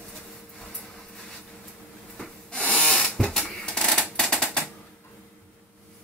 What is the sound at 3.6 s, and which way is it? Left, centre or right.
Typewriter, centre.